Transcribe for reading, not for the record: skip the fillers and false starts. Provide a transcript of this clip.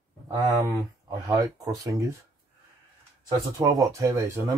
I hope, cross fingers. So it's a 12 volt TV, so no